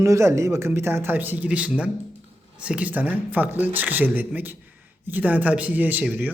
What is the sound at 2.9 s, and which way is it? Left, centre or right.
Speech, right.